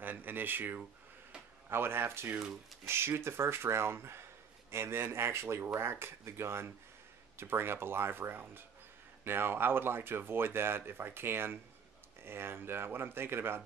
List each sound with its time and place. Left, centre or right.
0.0 s speech: right